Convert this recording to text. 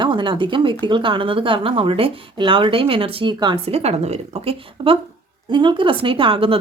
ഒന്നിലധികം വ്യക്തികൾ കാണുന്നത് കാരണം അവരുടെ എല്ലാവരുടെയും എനർജി ഈ കാർഡ്സിൽ കടന്നു വരും. ഓക്കെ, അപ്പം നിങ്ങൾക്ക് റെസണേറ്റ് ആകുന്നത്.